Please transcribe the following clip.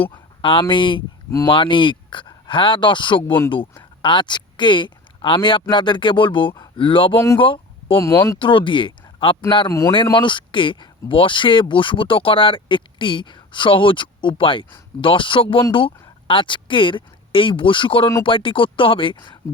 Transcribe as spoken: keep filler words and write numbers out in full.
আমি মানিক। হ্যাঁ দর্শক বন্ধু, আজকে আমি আপনাদেরকে বলবো লবঙ্গ ও মন্ত্র দিয়ে আপনার মনের মানুষকে বশে বশীভূত করার একটি সহজ উপায়। দর্শক বন্ধু, আজকের এই বশীকরণ উপায়টি করতে হবে।